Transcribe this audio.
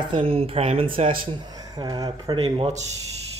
Priming session, pretty much.